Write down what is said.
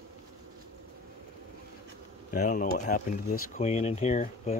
I don't know what happened to this queen in here, but